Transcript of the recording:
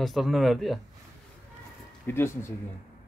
Hastalığını verdi ya. Videosunu çekiyorum.